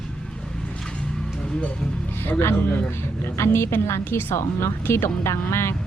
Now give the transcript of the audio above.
อันนี้เป็นร้านที่สองเนาะที่โด่งดังมาก